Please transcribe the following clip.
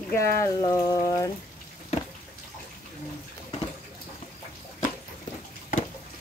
Galon.